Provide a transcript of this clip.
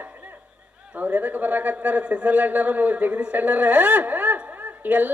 ಅವ್ರ ಎದಕ್ಕೆ ಬರಾಕತ್ತಾರ? ಸಿಸಲ್ ಅಣ್ಣಾರ, ಜಗದೀಶ್ ಅಣ್ಣಾರ ಎಲ್ಲ.